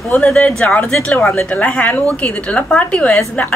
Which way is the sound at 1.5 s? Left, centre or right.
Left.